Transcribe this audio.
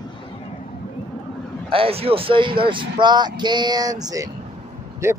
As you'll see, there's Sprite cans and different.